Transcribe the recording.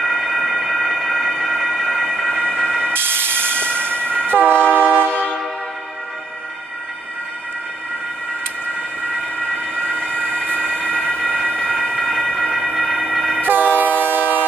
(no speech)